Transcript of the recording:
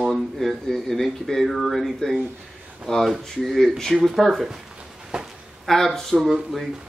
On an incubator or anything. She was perfect. Absolutely.